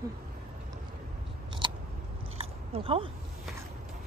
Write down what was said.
Không.